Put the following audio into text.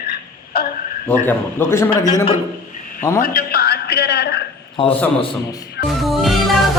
Okay అమ్మ. Location madam ఇదే number అమ్మా. కొంచెం ఫాస్ట్గా రారా. వస్తాం వస్తాం.